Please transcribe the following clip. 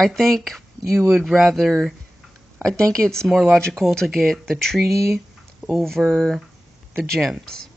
I think it's more logical to get the treaty over the gems.